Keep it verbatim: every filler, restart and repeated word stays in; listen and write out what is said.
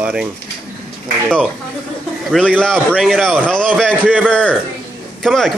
Oh, really loud, bring it out. Hello, Vancouver. Come on.